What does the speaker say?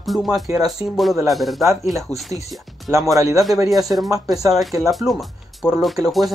Pluma que era símbolo de la verdad y la justicia. La moralidad debería ser más pesada que la pluma, por lo que los jueces